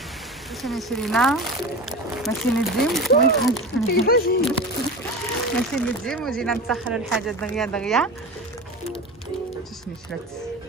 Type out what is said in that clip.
شنو شرينا؟ Machine gym، machine gym، وجينا نتسخروا الحاجة دغيا دغيا. شنو شرات؟